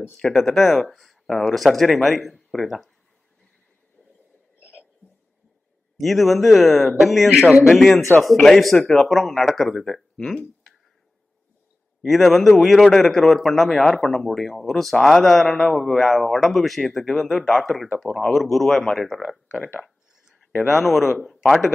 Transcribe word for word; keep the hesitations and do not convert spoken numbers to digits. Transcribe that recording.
கிட்டத்தட்ட ஒரு சர்ஜரி மாதிரி, புரியுதா? இது வந்து billions of billions of லைஃப்ஸுக்கு அப்புறம் நடக்கிறது இது. ம் இதை வந்து உயிரோடு இருக்கிறவர் பண்ணாம யார் பண்ண முடியும்? ஒரு சாதாரண உடம்பு விஷயத்துக்கு வந்து டாக்டர் கிட்ட போறோம், அவர் குருவாய் மாறிடுறாரு, கரெக்டா? ஏதான ஒரு பாட்டு.